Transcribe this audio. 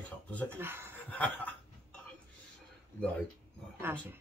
Up, does it? No. No.